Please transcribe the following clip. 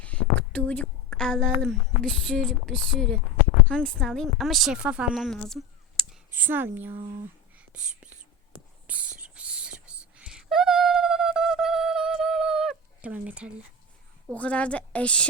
Kutucuk alalım. Bir sürü bir sürü. Hangisini alayım? Ama şeffaf almam lazım. Şunu alayım ya. Bir sürü, bir sürü, bir sürü, bir sürü. Tamam, yeterli. O kadar da eşya.